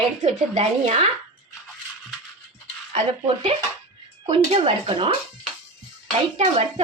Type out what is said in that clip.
எடுத்து வச்ச தனியா அதை போட்டு கொஞ்சம் வறுக்கணும். லைட்டாக வறுத்த.